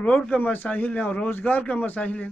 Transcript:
Road का मसाइल हैं और रोज़गार का मसाइल हैं।